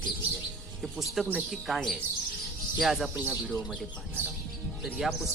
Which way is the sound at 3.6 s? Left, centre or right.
Right.